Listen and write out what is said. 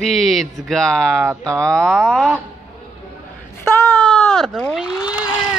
Fiți gata! Start! Oh, yeah!